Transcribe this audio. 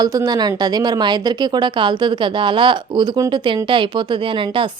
కాలుతుందని అంటది. మరి మా ఇద్దరికి కూడా కాలుతుంది కదా, అలా ఊదుకుంటూ తింటే అయిపోతుంది అని అంటే.